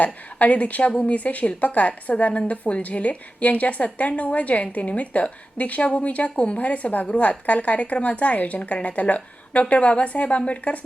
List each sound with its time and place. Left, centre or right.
0.0 s a woman's voice: left